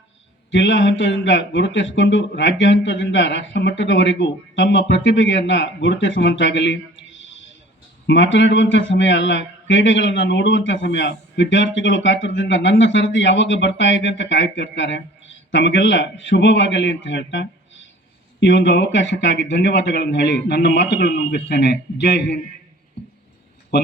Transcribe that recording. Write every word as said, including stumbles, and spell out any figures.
ಜಿಲ್ಲಾ ಹಂತದಿಂದ ಗುರುತಿಸಿಕೊಂಡು ರಾಜ್ಯ ಹಂತದಿಂದ ರಾಷ್ಟ್ರ ಮಟ್ಟದವರೆಗೂ ತಮ್ಮ ಪ್ರತಿಭೆಯನ್ನು ಗುರುತಿಸುವಂತಾಗಲಿ. ಮಾತನಾಡುವಂಥ ಸಮಯ ಅಲ್ಲ, ಕ್ರೀಡೆಗಳನ್ನು ನೋಡುವಂಥ ಸಮಯ. ವಿದ್ಯಾರ್ಥಿಗಳು ಕಾತರದಿಂದ ನನ್ನ ಸರದಿ ಯಾವಾಗ ಬರ್ತಾ ಇದೆ ಅಂತ ಕಾಯ್ತಿರ್ತಾರೆ. ತಮಗೆಲ್ಲ ಶುಭವಾಗಲಿ ಅಂತ ಹೇಳ್ತಾ ಈ ಒಂದು ಅವಕಾಶಕ್ಕಾಗಿ ಧನ್ಯವಾದಗಳನ್ನು ಹೇಳಿ ನನ್ನ ಮಾತುಗಳನ್ನು ಮುಗಿಸ್ತೇನೆ. ಜೈ ಹಿಂದ್.